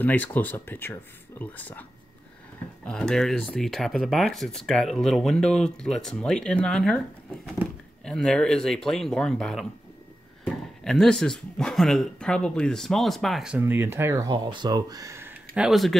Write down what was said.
A nice close-up picture of Allyssa. There is the top of the box. It's got a little window to let some light in on her. And there is a plain, boring bottom. And this is one of probably the smallest box in the entire haul. So that was a good